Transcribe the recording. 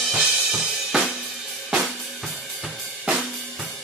(no speech)